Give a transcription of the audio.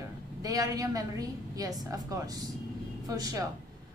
They are in your memory? Yes, of course, for sure.